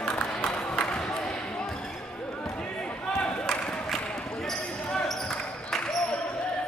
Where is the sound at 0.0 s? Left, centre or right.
Centre.